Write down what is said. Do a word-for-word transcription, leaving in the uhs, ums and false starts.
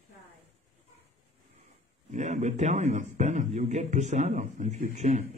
Yeah, we're telling them, better, you'll get prasadam if you chant.